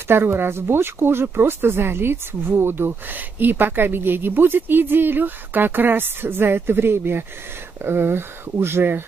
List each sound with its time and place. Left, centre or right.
0.1 s speech: right